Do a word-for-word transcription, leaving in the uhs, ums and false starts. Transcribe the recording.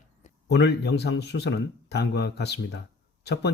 오늘 영상 순서는 다음과 같습니다. 첫 번째.